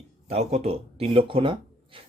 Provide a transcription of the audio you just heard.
তাও কত? 3 লক্ষ না?